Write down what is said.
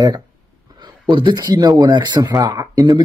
Eega, war dadkiina wanaagsan raaca inama.